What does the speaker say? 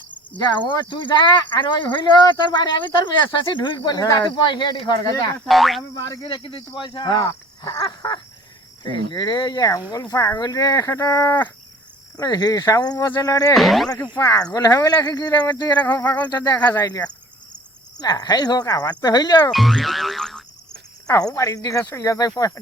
যা ও তুই যা, আর ওই হইলো তোর বাড়ি আমি তোর বেশ ফাঁসি ঢুক বলি, যা তুই পয়সা এডি খরচা যা। ঠিক আছে, আমি বাড়ি গিয়ে রেখে দিচ্ছি পয়সা। হ্যাঁ। রে এমন পাগল রে, সেটা হিসাব বোঝে না রে, সেটা কি পাগল হবে নাকি? কি রে তুই এরকম পাগল তো দেখা যায় না। না হেই হোক, আমার তো হইলো, আও বাড়ির দিকে চলে যায় পয়সা।